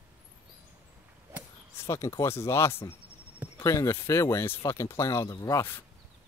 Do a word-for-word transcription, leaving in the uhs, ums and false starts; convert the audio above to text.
This fucking course is awesome. Put it in the fairway and it's fucking playing on the rough.